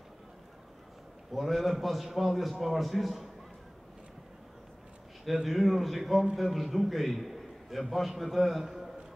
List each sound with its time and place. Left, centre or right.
1.3 s a man's voice: centre
5.2 s a man's voice: centre
8.6 s a sound: centre